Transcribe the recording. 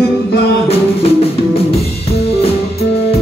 Lying to you.